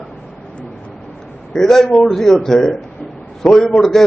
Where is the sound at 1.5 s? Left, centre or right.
Centre.